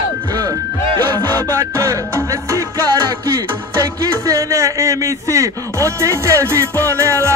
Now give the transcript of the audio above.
Eu vou bater nesse cara aqui. Sei que cê não é MC. Ontem teve panela.